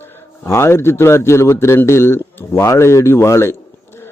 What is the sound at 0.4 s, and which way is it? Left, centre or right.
A man's voice, left.